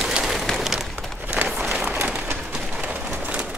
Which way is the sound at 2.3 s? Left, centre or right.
Centre.